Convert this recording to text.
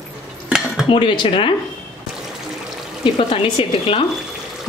மூடி வச்சிடுறேன். இப்போ தண்ணி சேர்த்துக்கலாம்.